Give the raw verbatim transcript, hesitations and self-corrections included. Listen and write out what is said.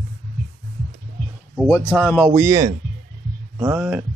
Well, what time are we in? All right.